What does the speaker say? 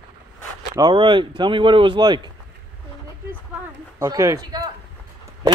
All right, tell me what it was like. It was fun. Okay. What you got?